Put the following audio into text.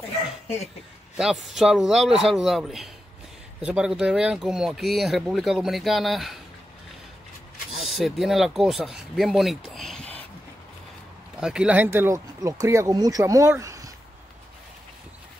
Está saludable, saludable. Eso es para que ustedes vean como aquí en República Dominicana se tiene la cosa bien bonito. Aquí la gente lo cría con mucho amor.